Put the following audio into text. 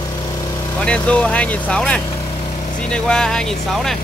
Con Enzo 2006 này, Cinewa 2006 này.